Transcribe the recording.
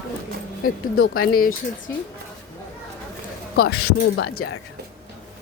একটু দোকানে এসেছি, কসমো বাজার।